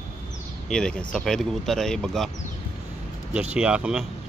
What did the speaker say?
ये देखें सफ़ेद कबूतर है ये, बग्गा जर्सी आँख में।